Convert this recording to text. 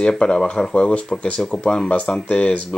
Para bajar juegos, porque se ocupan bastantes.